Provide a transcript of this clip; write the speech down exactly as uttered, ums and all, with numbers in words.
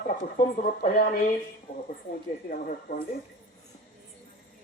పుష్పం సమర్పయామి. ఒక పుష్పం చేసి నమస్కరించుకోండి.